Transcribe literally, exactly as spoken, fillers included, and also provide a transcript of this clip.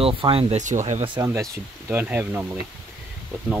You'll find that you'll have a sound that you don't have normally with normal.